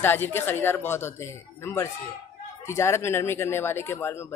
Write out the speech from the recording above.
ताजिर के ख़रीदार बहुत होते हैं। नंबर 6, तिजारत में नरमी करने वाले के माल में।